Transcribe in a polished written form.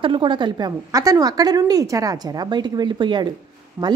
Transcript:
కూడా కలిపాము. అతను అక్కడి నుండి చరాచరా బయటికి వెళ్ళిపోయాడు.